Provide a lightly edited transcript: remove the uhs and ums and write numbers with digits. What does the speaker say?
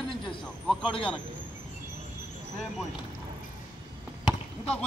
నుంచి చేసావు, ఒక్క అడుగు వెనక్కి, సేమ్ పొజిషన్. ఇంకా.